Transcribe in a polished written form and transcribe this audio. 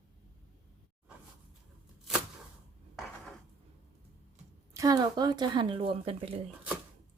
ค่ะเราก็จะหั่นรวมกันไปเลย